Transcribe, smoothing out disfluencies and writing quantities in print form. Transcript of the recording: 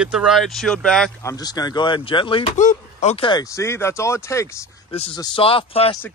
Get the riot shield back. I'm just going to go ahead and gently, boop. Okay, see, that's all it takes. This is a soft plastic.